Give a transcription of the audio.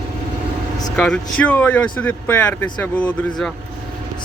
Скажуть, що його сюди пертися було, друзі.